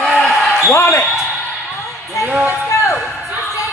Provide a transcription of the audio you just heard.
Want it. Let's go.